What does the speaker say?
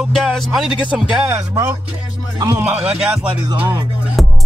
Gas. I need to get some gas, bro. I'm on my gas light is on.